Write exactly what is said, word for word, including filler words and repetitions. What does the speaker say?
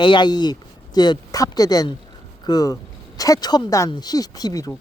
AI 이제 탑재된 그 최첨단 씨씨티비로.